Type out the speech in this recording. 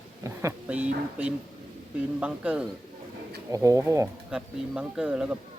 ปีนบังเกอร์ โอ้โห กับปีนบังเกอร์แล้วก็